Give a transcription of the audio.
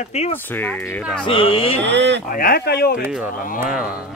Activa. Sí, sí. Allá se cayó. Sí, la nueva.